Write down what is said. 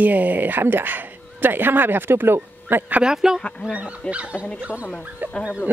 Ja, ham der. Nej, ham har vi haft. Det var blå. Nej, har vi haft blå? Er han ikke sort, ham her? Er han er blå?